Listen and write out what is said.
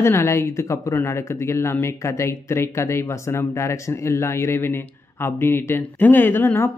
அதனால இதுக்கப்புறம் நடக்கிறது எல்லாமே கதை, திரைக்கதை, வசனம், டைரக்ஷன் எல்லாம் இறைவனே அப்படின்ட்டு. ஏங்க இதெல்லாம் நான்.